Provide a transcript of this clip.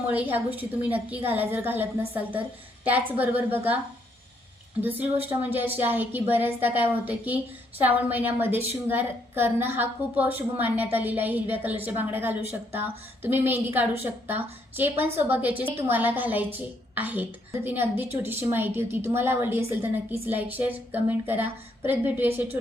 ह्या गोष्टी तुम्ही नक्की घाला जर घालत नसाल तर. त्याचबरोबर बघा, दुसरी गोष्ट म्हणजे अशी आहे की बऱ्याचदा काय होतं की श्रावण महिन्यामध्ये शृंगार करणं हा खूप अशुभ मानण्यात आलेला आहे. हिरव्या कलरच्या बांगड्या घालू शकता तुम्ही, मेहंदी काढू शकता, जे पण सौभाग्याचे तुम्हाला घालायचे आहेत. पद्धतीने अगदी छोटीशी माहिती होती. तुम्हाला आवडली असेल तर नक्कीच like, share, comment करा. परत भेटूया अशा.